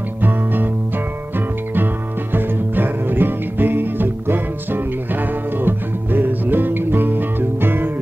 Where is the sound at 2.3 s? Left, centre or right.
Right.